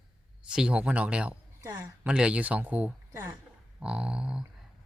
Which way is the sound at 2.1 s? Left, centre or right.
Centre.